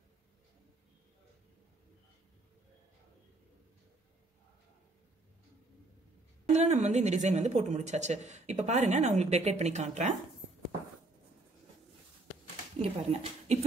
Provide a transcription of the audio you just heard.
நம்ம வந்து இந்த டிசைன் வந்து போட்டு முடிச்சாச்சு. இப்போ பாருங்க, நான் உங்களுக்கு டெக்கரேட் பண்ணி காட்டுறேன். இங்க பாருங்க, இப்போ.